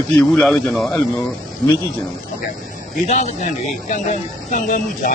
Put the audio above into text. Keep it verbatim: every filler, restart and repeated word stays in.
ပြေဘူးလားလို့ကျွန်တော်အဲ့လိုမျိုးမေးကြည့်ချင်တယ်။ ဟုတ်ကဲ့ဒေသခံတွေကန့်ကွက်ကန့်ကွက်မှုကြား။